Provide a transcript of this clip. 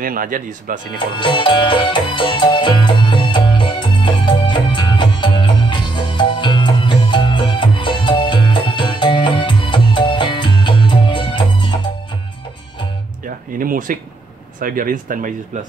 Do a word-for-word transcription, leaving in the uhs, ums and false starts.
Aja di sebelah sini volume. Ya, ini musik saya biarin standby di sebelah.